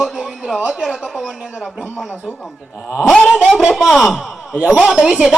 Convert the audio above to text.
દેવેન્દ્ર, અત્યારે તપોવનની અંદર આ બ્રહ્માના શું કામ છે? અરે દેવ બ્રહ્મા, વાત વિશે.